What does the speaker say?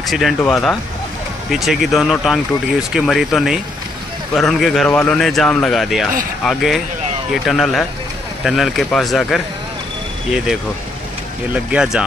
Accident हुआ था, पीछे की दोनों टांग टूट गई उसकी, मरी तो नहीं, पर उनके घर वालों ने जाम लगा दिया। आगे ये टनल है, टनल के पास जाकर ये देखो ये लग गया जाम।